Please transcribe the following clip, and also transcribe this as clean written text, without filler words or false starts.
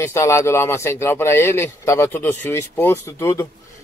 Instalado lá uma central para ele, tava tudo os fios exposto, tudo.